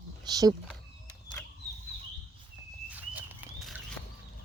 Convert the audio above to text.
ชึบ